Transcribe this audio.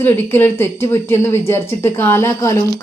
ഒരിക്കലൊരു തെറ്റ് പറ്റിയെന്ന് വിചാരിച്ചിട്ട് കാലാകാലവും.